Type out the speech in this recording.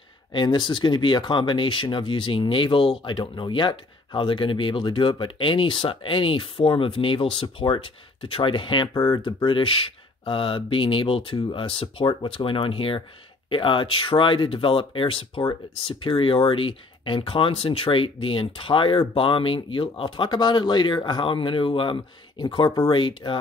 And this is going to be a combination of using naval, I don't know yet how they're going to be able to do it, but any form of naval support to try to hamper the British being able to support what's going on here. Try to develop air support superiority and concentrate the entire bombing. I'll talk about it later, how I'm going to incorporate